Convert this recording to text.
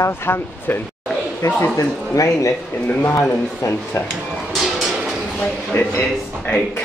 Southampton. This is the main lift in the Marlin Centre. It is a